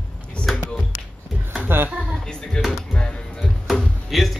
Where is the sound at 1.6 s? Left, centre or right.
Right.